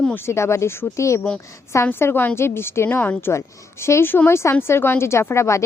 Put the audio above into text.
মুর্শিদাবাদের সুতি এবং সামশেরগঞ্জের বিস্তীর্ণ অঞ্চল। সেই সময় সামশেরগঞ্জের জাফরাবাদে